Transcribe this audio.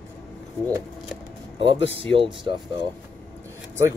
Cool. I love the sealed stuff, though. It's like